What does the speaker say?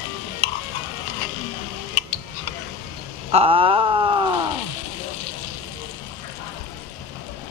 Ah.